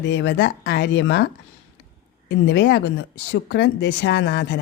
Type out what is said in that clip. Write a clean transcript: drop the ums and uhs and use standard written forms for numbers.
ദേവത ആര്യമ എന്നിവയാകുന്നു. ശുക്രൻ ദശാനാഥനാണ്.